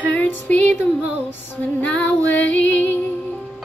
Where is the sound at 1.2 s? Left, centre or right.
Left.